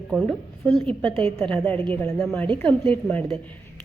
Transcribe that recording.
ಕೊಂಡು ಫುಲ್ 25 ತರಹದ ಅಡುಗೆಗಳನ್ನು ಮಾಡಿ ಕಂಪ್ಲೀಟ್ ಮಾಡಿದೆ.